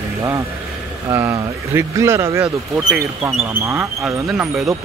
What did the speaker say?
இல்லைங்களா, ரெகுலராகவே அது போட்டே இருப்பாங்களாமா. அது வந்து நம்ம ஏதோ